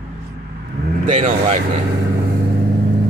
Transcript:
They don't like me.